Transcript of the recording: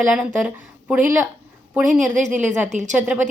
झाल्यानंतर पुढे निर्देश दिले जातील. छत्रपती.